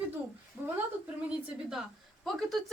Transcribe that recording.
Піду, бо вона тут при мені ця біда. Поки тут.